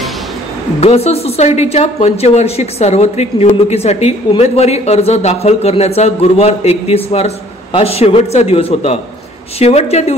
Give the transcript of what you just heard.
गस सोसायटीच्या पंचवार्षिक सार्वत्रिक निवडणुकीसाठी उमेदवारी अर्ज दाखल करण्याचा गुरुवार 31 मार्च हा शेवटचा दिवस होता. शेवटच्या दिवशी.